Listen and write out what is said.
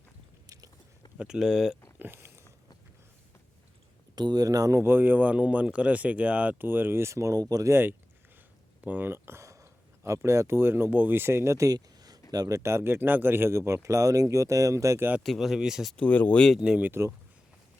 એટલે તુવેરના અનુભવી એવા અનુમાન કરે છે કે આ તુવેર 20 મણ ઉપર જાય, પણ આપણે આ તુવેરનો બહુ વિષય નથી એટલે આપણે ટાર્ગેટ ના કરી શકીએ. પણ ફ્લાવરિંગ જોતાં એમ થાય કે આજથી પછી વિશેષ તુવેર હોય જ નહીં મિત્રો.